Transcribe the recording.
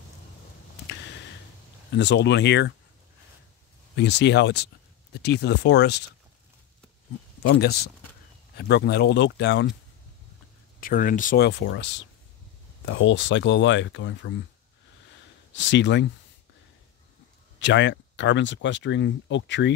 And this old one here, we can see how it's the teeth of the forest, fungus, have broken that old oak down, turned it into soil for us. The whole cycle of life, going from seedling, giant carbon sequestering oak tree.